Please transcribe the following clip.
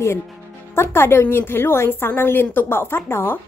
Tất cả đều nhìn thấy luồng ánh sáng đang liên tục bạo phát đó.